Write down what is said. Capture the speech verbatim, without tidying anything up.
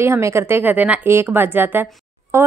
हमें करते करते ना एक बज जाता है। और।